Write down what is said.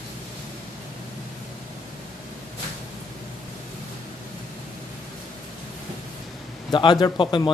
The other Pokemon